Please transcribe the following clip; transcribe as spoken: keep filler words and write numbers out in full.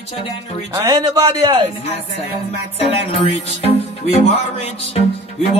And anybody else. Rich. We want rich. We want.